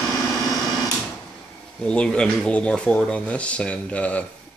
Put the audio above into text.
We'll move a little more forward on this and